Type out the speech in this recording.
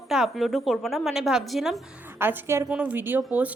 আপলোডও করবো না, মানে ভাবছিলাম আজকে আর কোনো ভিডিও পোস্ট।